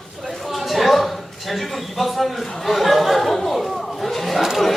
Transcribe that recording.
제주도 2박 3일 그거예요.